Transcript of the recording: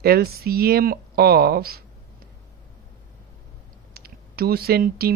LCM of 2 cm.